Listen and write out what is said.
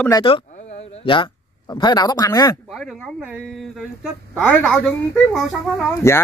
Bên đây trước. Dạ. Phải đào tốc hành nha. Bởi đường ống này chết. Tại đào chừng tiếng hồ xong hết rồi. Dạ.